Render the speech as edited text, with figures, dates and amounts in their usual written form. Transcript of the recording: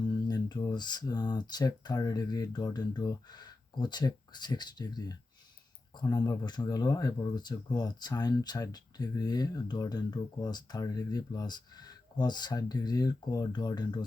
into sec 30 degree dot into cosec 60 degree। খ নম্বর প্রশ্ন গেল। এরপর হচ্ছে গ, sine 60 degree dot into cos 30 degree plus cos 60 degree dot into।